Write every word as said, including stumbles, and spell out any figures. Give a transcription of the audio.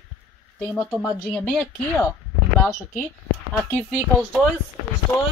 Tem uma tomadinha bem aqui, ó, embaixo aqui. Aqui fica os dois, os dois.